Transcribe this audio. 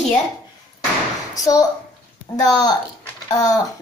Here. So the